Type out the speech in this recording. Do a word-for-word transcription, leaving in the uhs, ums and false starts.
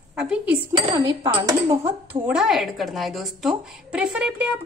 अभी इसमें हमें पानी बहुत थोड़ा ऐड करना है दोस्तों। प्रेफरेबली आप।